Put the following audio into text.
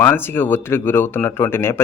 మానసిక ఒత్తిడికి గురవుతున్నటువంటి నేపథ్యంలో.